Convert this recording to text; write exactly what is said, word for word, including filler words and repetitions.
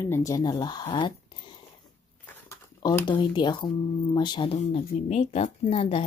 Nandyan na lahat. Although hindi ako masyadong nagme-makeup na dahil